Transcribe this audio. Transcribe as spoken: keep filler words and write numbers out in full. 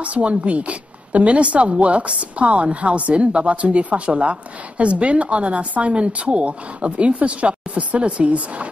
Last one week, the Minister of Works, Power and Housing, Babatunde Fashola, has been on an assignment tour of infrastructure facilities.